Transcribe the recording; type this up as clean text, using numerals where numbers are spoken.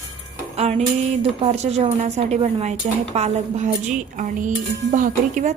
आणि दुपारच्या जेवणासाठी बनवायची आहे पालक भाजी आणि भाकरी किंवा.